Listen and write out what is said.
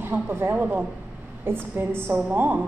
Help available. It's been so long.